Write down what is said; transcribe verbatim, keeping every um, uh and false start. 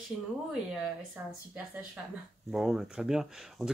Chez nous et euh, c'est un super sage-femme. Bon, bah, très bien. En tout